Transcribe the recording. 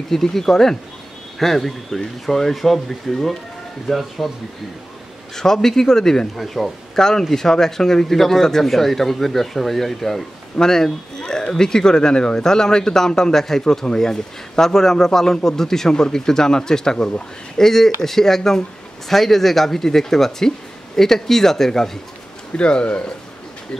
বিক্রি টিক্রি করেন? হ্যাঁ, বিক্রি করি, সব বিক্রি করবো, যা সব বিক্রি। সব বিক্রি করে দিবেন? হ্যাঁ, সব। কারণ কি সব একসঙ্গে বিক্রি করতে চাচ্ছেন? ব্যবসা, এটা আমাদের ব্যবসা ভাইয়া, এটা মানে বিক্রি করে দেন এভাবে। তাহলে আমরা একটু দাম টাম দেখাই প্রথমেই আগে, তারপরে আমরা পালন পদ্ধতি সম্পর্কে একটু জানার চেষ্টা করব। এই যে সে একদম সাইডে যে গাভীটি দেখতে পাচ্ছি, এটা কি জাতের গাভী? এটা।